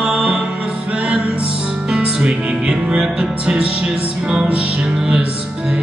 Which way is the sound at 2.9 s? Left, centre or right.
Centre.